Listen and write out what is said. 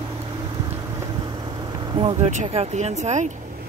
We'll go check out the inside.